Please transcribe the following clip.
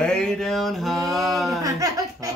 Way down high. Okay.